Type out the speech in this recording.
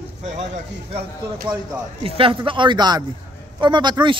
Ferragem aqui, ferro de toda qualidade. E ferro de toda qualidade. Ô, meu patrão,